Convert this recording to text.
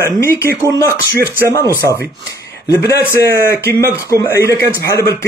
Mais كيكون ناقص شوية في الثمن وصافي. البنات كما قلت لكم، الا كانت بحال دابا.